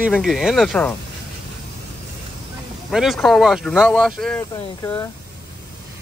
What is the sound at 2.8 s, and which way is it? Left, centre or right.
Speech, centre.